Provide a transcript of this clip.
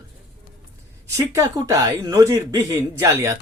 শিক্ষা কোটায় নজিরবিহীন জালিয়াতি।